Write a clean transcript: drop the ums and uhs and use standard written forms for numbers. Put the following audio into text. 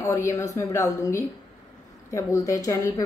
और ये मैं उसमें भी डाल दूंगी, क्या बोलते हैं, चैनल पे।